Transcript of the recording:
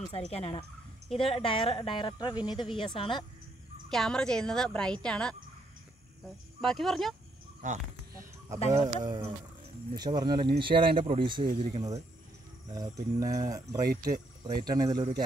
സംസാരിക്കാനാണ്. ഇത് director Vineeth VS ആണ്. ക്യാമറ ചെയ്യുന്നത് ബ്രൈറ്റ് ആണ്. ബാക്കി പറഞ്ഞു. അപ്പോൾ നിഷ പറഞ്ഞ പോലെ നിഷയാണ് അതിന്റെ പ്രൊഡ്യൂസ് ചെയ്തിരിക്കുന്നത്. പിന്നെ ബ്രൈറ്റാണ് ഇതിലൊരു.